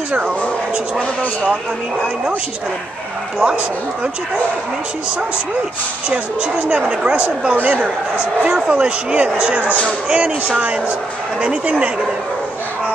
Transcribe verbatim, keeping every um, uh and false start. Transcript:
Her own, and she's one of those dogs. I mean, I know she's gonna blossom, don't you think? I mean, she's so sweet. She hasn't, she doesn't have an aggressive bone in her. As fearful as she is, she hasn't shown any signs of anything negative.